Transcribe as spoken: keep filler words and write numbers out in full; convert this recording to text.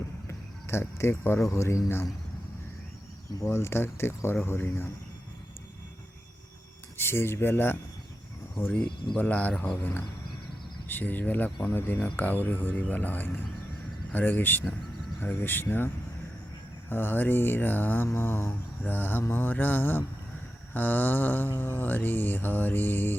থাকতে করো হরির নাম, বল থাকতে করো হরিনাম। শেষবেলা হরি বলা আর হবে না, শেষবেলা কোনোদিনও কাউরি হরি বলা হয় না। হরে কৃষ্ণ হরে কৃষ্ণ হরে রাম রাম রাম হরে হরে।